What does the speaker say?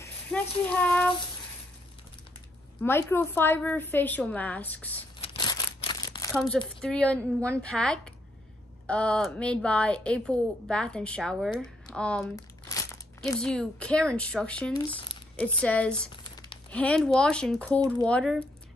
Next we have microfiber facial masks. Comes with 3 in 1 pack, made by Apple Bath and Shower. Gives you care instructions. It says, hand wash in cold water.